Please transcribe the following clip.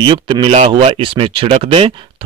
युक्त मिला हुआ इसमें छिड़क दें।